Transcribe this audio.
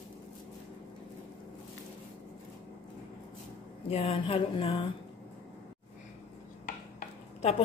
Yan, halo na. Tapos,